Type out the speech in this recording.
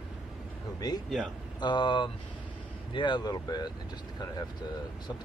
Who, me? Yeah. Yeah, a little bit. I just kind of have to.